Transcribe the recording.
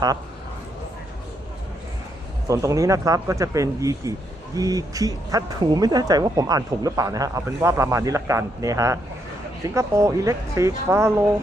ครับ ส่วนตรงนี้นะครับก็จะเป็นยีคิทัตทูไม่แน่ใจว่าผมอ่านถูกหรือเปล่านะฮะเอาเป็นว่าประมาณนี้ละกันเนี่ยฮะ สิงคโปร์ Electric ฟาโล